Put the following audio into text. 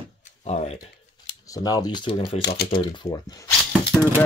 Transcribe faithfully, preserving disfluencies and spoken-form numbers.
All right. So now these two are gonna face off for third and fourth.